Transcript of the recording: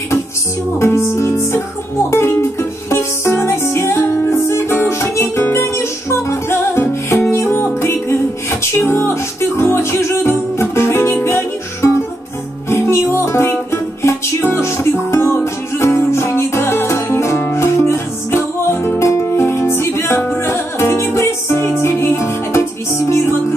И все в ресницах мокренько, и все на сердце душненько, ни шепота, ни окрика. Чего ж ты хочешь, душенька, ни шепота, ни окрика? Чего ж ты хочешь, душенька, неужто разговор тебя, брат, не пресытили? Опять весь мир вокруг.